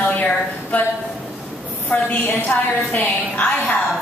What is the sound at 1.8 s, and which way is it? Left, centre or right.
A woman's voice, left.